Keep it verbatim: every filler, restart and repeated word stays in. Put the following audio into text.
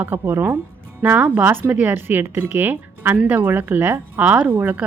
பார்க்க போகிறோம். நான் பாஸ்மதி அரிசி எடுத்திருக்கேன். அந்த உலக்கில் ஆறு உலக்கு.